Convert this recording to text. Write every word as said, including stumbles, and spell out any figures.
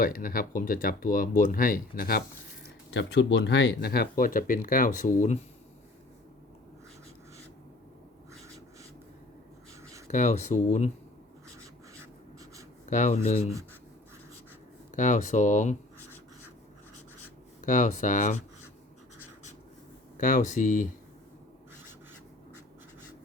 นะครับ ผมจะจับตัวบนให้นะครับ จับชุดบนให้นะครับ ก็จะเป็น เก้าศูนย์ เก้าศูนย์ เก้าหนึ่ง เก้าสอง เก้าสาม เก้าสี่